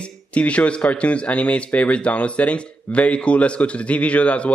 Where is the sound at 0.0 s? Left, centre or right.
Left.